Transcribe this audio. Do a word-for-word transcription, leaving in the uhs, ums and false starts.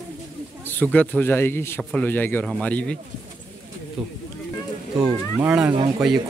सुगत हो जाएगी, सफल हो जाएगी और हमारी भी। तो तो माणा गांव का ये।